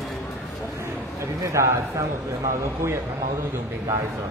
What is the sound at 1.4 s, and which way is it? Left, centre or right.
Speech, right.